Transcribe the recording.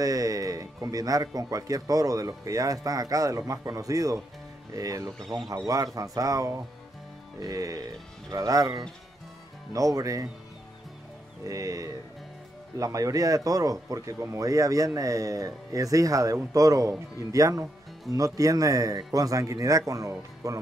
Combinar con cualquier toro de los que ya están acá, de los más conocidos, lo que son Jaguar, Sansao, Radar, Nobre, la mayoría de toros, porque como ella viene, es hija de un toro indiano, no tiene consanguinidad con los